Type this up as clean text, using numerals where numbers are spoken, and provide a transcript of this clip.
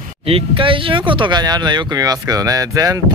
1階住戸とかにあるのはよく見ますけどね、全